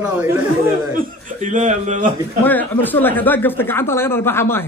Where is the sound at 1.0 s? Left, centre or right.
Right.